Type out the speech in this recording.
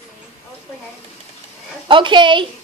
Okay.